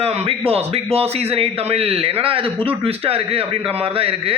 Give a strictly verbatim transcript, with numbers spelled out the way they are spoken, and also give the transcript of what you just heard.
Bigg Boss Bigg Boss season eight Tamil. என்னடா இது புது ட்விஸ்ட்டாக இருக்குது அப்படின்ற மாதிரி தான் இருக்குது.